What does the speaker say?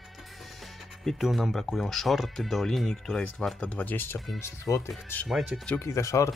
I tu nam brakują shorty do linii, która jest warta 25 zł. Trzymajcie kciuki za shorty.